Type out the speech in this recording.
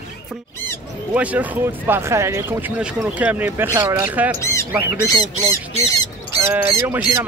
واش الخوت، صباح الخير عليكم، نتمنى تكونوا كاملين بخير وعلى خير. مرحبا بكم في vlog جديد. اليوم جينا.